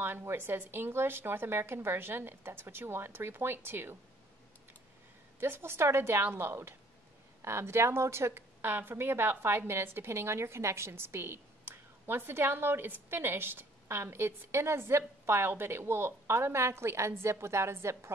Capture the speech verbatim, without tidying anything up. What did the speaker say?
On where it says English North American version, if that's what you want, three point two. This will start a download. Um, the download took, uh, for me about five minutes, depending on your connection speed. Once the download is finished, um, it's in a zip file, but it will automatically unzip without a zip